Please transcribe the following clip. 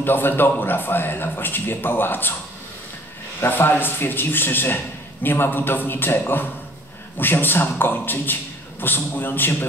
Budowę domu Rafaela, właściwie pałacu. Rafael, stwierdziwszy, że nie ma budowniczego, musiał sam kończyć, posługując się